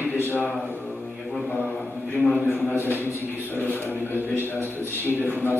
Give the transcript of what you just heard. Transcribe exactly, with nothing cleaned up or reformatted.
Deja e vorba, în primul rând, de Fundația Sfinții Închisorilor, care ne găzduiește astăzi, și de Fundația